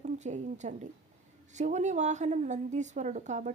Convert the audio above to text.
చేయించండి. శివుని వాహనం నందీశ్వరుడు కాబట్టి.